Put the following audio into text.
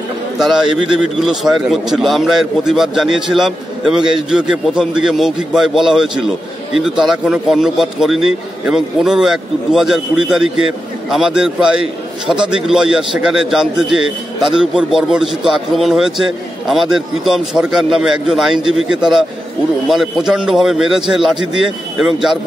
তারা এফিডেভিটগুলো সয়ার করছিল। আমরা এর প্রতিবাদ জানিয়েছিলাম এবং এসডিওকে প্রথম দিকে মৌখিকভাবে বলা হয়েছিল, কিন্তু তারা কোনো কর্ণপাত করেনি। এবং 15/1/2020 তারিখে আমাদের প্রায় শতাধিক লয়ার সেখানে জানতে যেয়ে তাদের উপর বর্বরোচিত আক্রমণ হয়েছে। আমাদের প্রীতম সরকার নামে একজন আইনজীবীকে তারা মানে প্রচণ্ডভাবে মেরেছে লাঠি দিয়ে, এবং যার